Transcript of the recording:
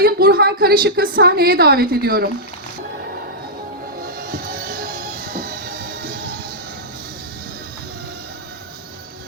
Burhan Karışık'ı sahneye davet ediyorum.